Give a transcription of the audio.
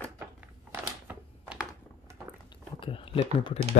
Okay, let me put it back.